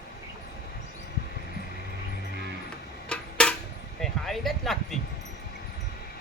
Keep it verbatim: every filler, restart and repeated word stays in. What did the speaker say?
કઈ હારી નથી લાગતી.